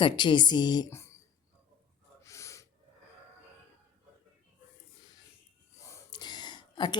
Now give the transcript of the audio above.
Cut చేసి అట్లా.